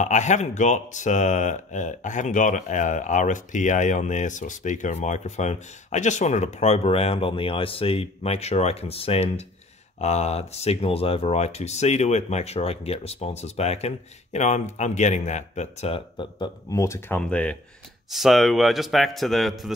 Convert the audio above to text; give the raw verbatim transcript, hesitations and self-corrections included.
I haven't got uh, uh, I haven't got a R F P A on this or speaker or microphone. I just wanted to probe around on the I C, make sure I can send uh, the signals over I two C to it, make sure I can get responses back, and you know I'm I'm getting that, but uh, but but more to come there. So uh, just back to the to the.